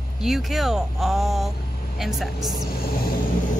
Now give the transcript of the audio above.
You kill all insects.